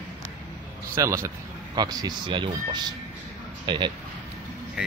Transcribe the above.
Sellaiset kaksi hissiä Jumbossa. Hei hei.